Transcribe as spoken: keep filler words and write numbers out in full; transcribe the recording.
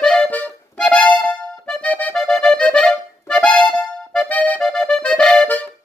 (no speech)